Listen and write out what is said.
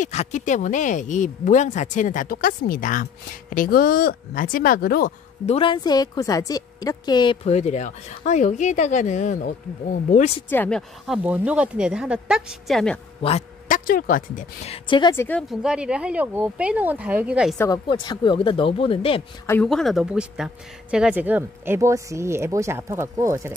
같기 때문에 이 모양 자체는 다 똑같습니다. 그리고 마지막으로 노란색 코사지 이렇게 보여드려요. 아, 여기에다가는 뭘 식재하면, 아, 먼로 같은 애들 하나 딱 식재하면 와, 딱 좋을 것 같은데, 제가 지금 분갈이를 하려고 빼놓은 다육이가 있어갖고 자꾸 여기다 넣어보는데, 아, 요거 하나 넣어보고 싶다. 제가 지금 에버시 아파갖고 제가